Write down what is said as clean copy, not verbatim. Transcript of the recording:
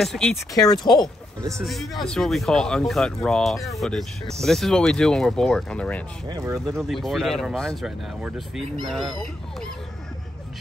Just eats carrots whole. This is what we call uncut raw footage. But this is what we do when we're bored on the ranch. Yeah, we're literally bored out of our minds right now. We're just feeding.